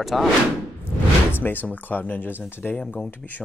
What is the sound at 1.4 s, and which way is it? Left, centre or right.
Speech, left.